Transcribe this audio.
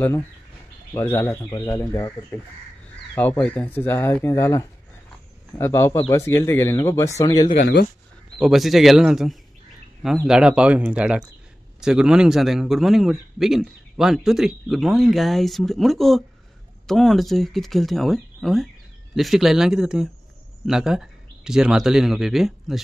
न्हू बरें जालां आतां, बरें जालें देवा कृपेन. पावपा वयता सारकें जालां. आतां पावपा बस गेली ते गेली न्हू गो, बस सोडून गेली तुका न्हू गो, ओ बसीचे गेलो ना तूं? आं धाडा पावय खंय धाडाक. गुड मॉर्निंग सांग तांकां, गुड मॉर्निंग म्हण बेगीन, 1 2 3 good morning guys. मुडको तोंड चोय कितें केलें तें. आवय आवय लिपस्टीक लायलें ना कितें तें नाका टिचर मारतली न्हू गो बेबी.